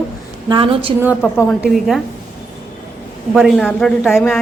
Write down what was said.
ನಾನು ಚಿನ್ನು ಅವ್ರ ಪಪ್ಪ ಹೊಂಟಿವಿ ಈಗ. ಬರ್ರಿ, ಆಲ್ರೆಡಿ ಟೈಮೇ.